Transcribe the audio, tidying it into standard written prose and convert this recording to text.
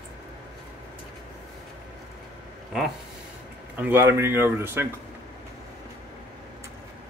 Well, I'm glad I'm eating it over the sink.